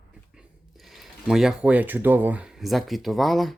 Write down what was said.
Моя хоя чудово заквітувала.